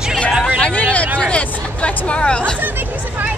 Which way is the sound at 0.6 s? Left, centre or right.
Left.